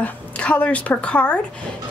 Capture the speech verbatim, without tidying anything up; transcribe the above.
Colors per card.